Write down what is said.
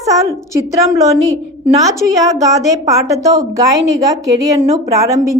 సాల్ చిత్రంలోని నాచుయా గాదే పాటతో గాయనిగా కెరియర్ను ప్రారంభించింది.